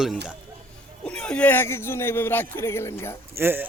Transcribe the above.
গা। উনি ওই যে এক একজন এইভাবে রাগ করে গেলেন গা।